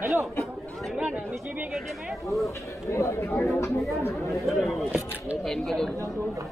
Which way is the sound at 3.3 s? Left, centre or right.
Left.